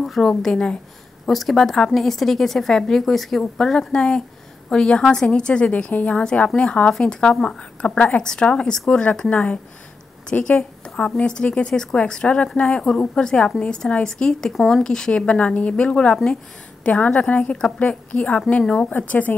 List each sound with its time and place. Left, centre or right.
0.0 s a woman's voice: centre; by 10.5 s left
11.0 s a woman's voice: centre
18.9 s a woman's voice: left